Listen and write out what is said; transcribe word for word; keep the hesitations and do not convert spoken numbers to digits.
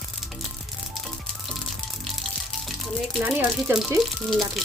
અને એક નાની અડધી ચમચી હિંગ નાખીશું.